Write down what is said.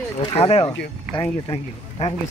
അതെയോ? Thank you, thank you, thank you.